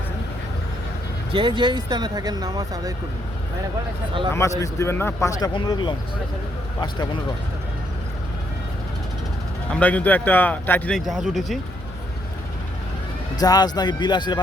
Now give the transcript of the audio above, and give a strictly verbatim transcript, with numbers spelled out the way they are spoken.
যে যে স্থানে থাকেন নামাজ আদায় করুন। নামাজ মিস দিবেন না। পাঁচটা পনেরো লঞ্চ, পাঁচটা পনেরো। আমরা কিন্তু একটা টাইটানিক জাহাজ উঠেছি। জাহাজ নাকি বিলাসের।